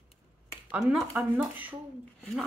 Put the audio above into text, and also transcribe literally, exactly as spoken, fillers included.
I'm not, I'm not sure. I'm not.